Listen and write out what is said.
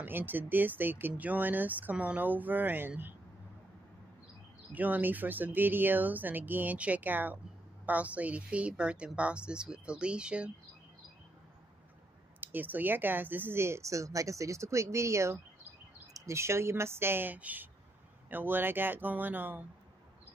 Into this, they can join us. Come on over and join me for some videos. And again, check out Boss Lady P, Birthing Bosses with Felicia. Yeah, so yeah, guys, this is it. So like I said, just a quick video to show you my stash and what I got going on.